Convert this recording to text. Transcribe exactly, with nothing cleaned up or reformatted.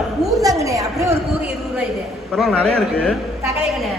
கூறு தாங்கண்ணே, அப்படியே ஒரு கூறு இருபது ரூபாய் இது. பரவாயில்ல, நிறையா இருக்கு. தக்காளி கண்ணே.